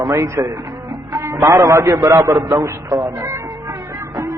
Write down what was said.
સમય છે, 12 વાગે બરાબર દંશ થવાનો.